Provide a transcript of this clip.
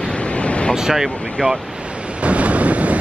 I'll show you what we got.